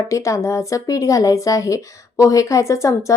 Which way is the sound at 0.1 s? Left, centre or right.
Left.